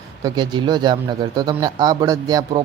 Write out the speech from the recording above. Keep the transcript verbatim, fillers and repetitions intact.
તો કે જિલ્લો જામનગર. તો તમને આ બળદ ત્યાં.